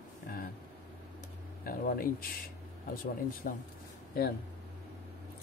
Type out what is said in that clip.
Yan. Yan, 1 inch. Halos 1 inch lang. Ayan.